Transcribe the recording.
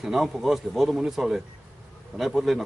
Ne bomo pogasili, vodo bomo nicali. Pa ne podle na.